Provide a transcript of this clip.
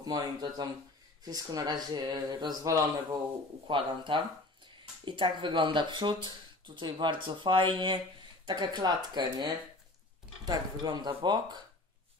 W moim to tam wszystko na razie rozwalone, bo układam tam. I tak wygląda przód. Tutaj bardzo fajnie. Taka klatka, nie? Tak wygląda bok.